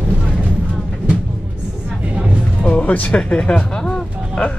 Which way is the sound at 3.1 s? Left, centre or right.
Centre.